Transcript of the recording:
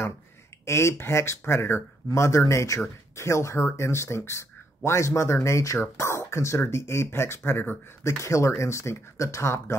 Apex predator, Mother Nature, kill her instincts. Why is Mother Nature considered the apex predator, the killer instinct, the top dog?